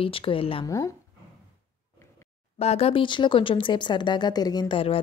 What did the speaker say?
బీచ్కి వెళ్ళాము. బాగా బీచ్లో కొంచెం సేపు సరదాగా తిరిగిన తర్వాత.